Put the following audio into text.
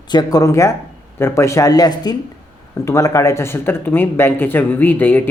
Check करून घ्या. जर पैसे आले असतील आणि तुम्हाला काढायचं असेल तर तुम्ही बँकेच्या विविध ATM.